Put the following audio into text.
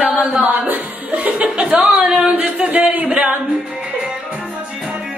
Don't.